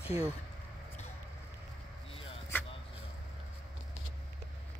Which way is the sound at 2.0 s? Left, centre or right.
Left.